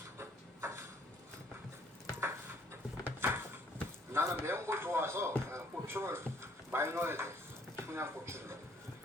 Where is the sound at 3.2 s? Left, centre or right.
Right.